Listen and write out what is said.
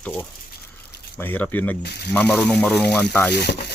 Totoo. Mahirap yung nagmamarunong-marunungan tayo.